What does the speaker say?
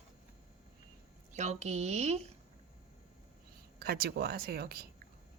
여기 가지고 와서 여기.